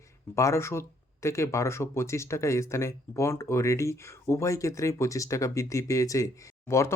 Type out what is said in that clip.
1200 থেকে 1225 টাকা। এই স্থানে বন্ড ও রেডি উভয় ক্ষেত্রেই 25 টাকা বৃদ্ধি পেয়েছে। বর্তমান।